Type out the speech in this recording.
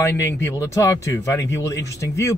Finding people to talk to, finding people with interesting viewpoints.